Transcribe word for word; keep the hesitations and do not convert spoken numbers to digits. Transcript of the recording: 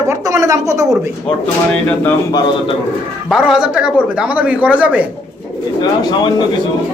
বর্তমানে দাম কত পড়বে? বর্তমানে এটার দাম বারো হাজার টাকা পড়বে। বারো হাজার টাকা পড়বে। দামাদামি করা যাবে? এটা সামান্য কিছু।